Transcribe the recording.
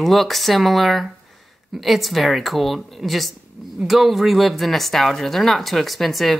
Look similar. It's very cool. Just go relive the nostalgia. They're not too expensive.